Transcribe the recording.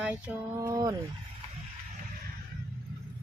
ชน